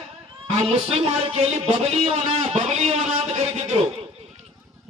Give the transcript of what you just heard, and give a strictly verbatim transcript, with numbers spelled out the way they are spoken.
ಆ ಮುಸ್ಲಿಂ ಆಳ್ವಿಕೆಯಲ್ಲಿ ಬಬಲಿವನ ಬಬಲಿವನ ಅಂತ ಕರೀತಿದ್ರು.